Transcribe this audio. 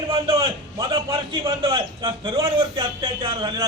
बांधव आहे, माझा पारसी बांधव आहे, त्या सर्वांवरती अत्याचार झालेला.